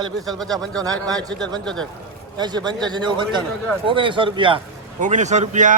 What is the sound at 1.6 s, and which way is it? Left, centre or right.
Speech, centre.